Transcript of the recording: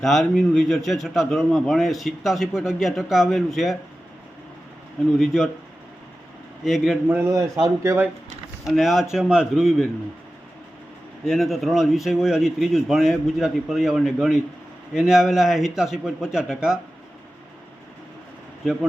ધાર્મીનું result છે, છઠ્ઠા ધોરણમાં ભણે, 87.11% આવેલું છે એનું result. A grade મળેલો એ સારું કહેવાય. અને આ છે અમારા ધ્રુવીબેનનું. એને તો ત્રણ જ વિષય હોય, હજી ત્રીજું જ ભણે, ગુજરાતી, પર્યાવરણ અને ગણિત. એને આવેલા છે 87.50%, જે પણ.